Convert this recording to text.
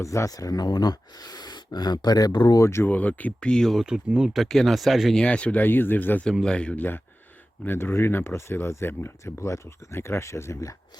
Засрано, воно переброджувало, кипіло. Тут, ну, таке насадження, я сюди їздив за землею. Для мене дружина просила землю. Це була тут найкраща земля.